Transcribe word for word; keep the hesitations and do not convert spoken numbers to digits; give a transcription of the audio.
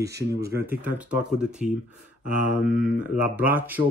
He was going to take time to talk with the team. Um, L'Abbraccio.